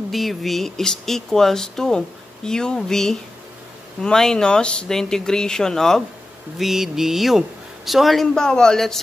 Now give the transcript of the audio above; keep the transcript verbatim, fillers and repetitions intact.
D V is equals to U V minus the integration of V D U. So halimbawa, let's